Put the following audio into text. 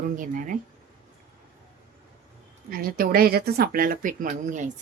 करून घेणार आहे आणि तेवढ्या ह्याच्यातच आपल्याला पीठ मळून घ्यायचं.